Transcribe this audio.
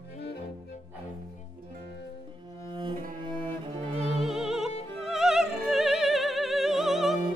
(no speech)